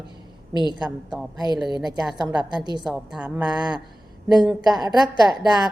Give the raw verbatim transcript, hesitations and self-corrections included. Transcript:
มีคำตอบให้เลยนะจ๊ะสำหรับท่านที่สอบถามมา หนึ่งกรกฎา